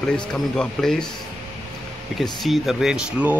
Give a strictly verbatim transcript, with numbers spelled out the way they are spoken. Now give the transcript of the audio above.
Place coming to our place. We can see the rain slow.